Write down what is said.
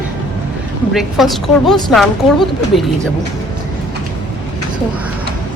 Breakfast করব, স্নান করব, তারপর বেরিয়ে যাব। সো।